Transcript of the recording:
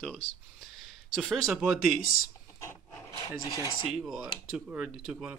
those. So first I bought this. As you can see, well, I already took one of